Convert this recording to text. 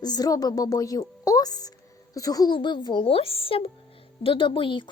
Зробимо мою ос з голубим волоссям, додамо їй.